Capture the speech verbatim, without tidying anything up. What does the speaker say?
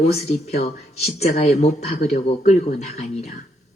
옷을 입혀 십자가에 못 박으려고 끌고 나가니라.